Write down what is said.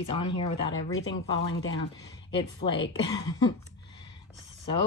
On here without everything falling down. It's like so